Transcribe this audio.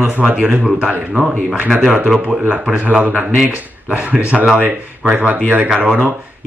Unos zapatillones brutales, ¿no? Imagínate, ahora tú las pones al lado de unas Next, las pones al lado de cualquier zapatilla de carbono.